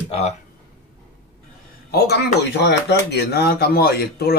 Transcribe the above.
啊。好，咁梅菜啊剁完啦，咁我亦都。